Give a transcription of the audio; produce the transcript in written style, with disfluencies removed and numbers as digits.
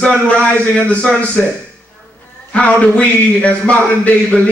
Sun rising and the sunset. How do we, as modern day believers,